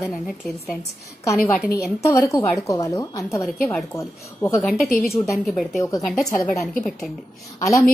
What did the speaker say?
అనట్లేదు ఫ్రెండ్స్, కానీ వాటిని ఎంతవరకు వాడుకోవాలో అంతవరకే వాడుకోవాలి. ఒక గంట టీవీ చూడడానికి పెడితే ఒక గంట చదవడానికి పెట్టండి. అలా.